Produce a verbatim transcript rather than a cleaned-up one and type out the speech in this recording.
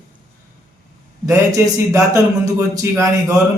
దయచేసి దాతలు ముందుకు వచ్చి కానీ గవర్నమెంట్.